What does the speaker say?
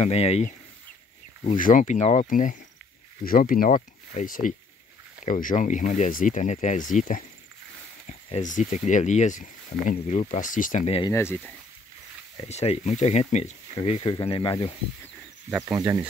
Também aí. O João Pinóquio, né? O João Pinóquio, é isso aí. Que é o João, irmão de Ezita, né? Tem a Ezita. Ezita aqui de Elias, também no grupo. Assiste também aí, né, Zita? É isso aí, muita gente mesmo. Deixa eu ver que eu já mais da Ponte de Amizade.